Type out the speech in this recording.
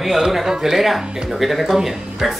Amigo de una coctelera es lo que te recomiendo.